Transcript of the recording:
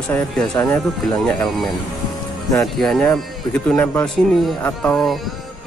Saya biasanya itu bilangnya elemen. Nah, dianya begitu nempel sini atau